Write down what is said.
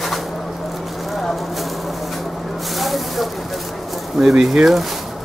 Maybe here.